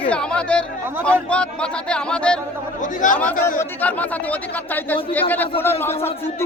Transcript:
আমাদের সম্পদ বাঁচাতে, আমাদের অধিকার বাঁচাতে, অধিকার চাইতে এখানে কোনো।